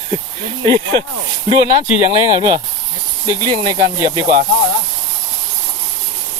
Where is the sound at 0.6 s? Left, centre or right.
Right.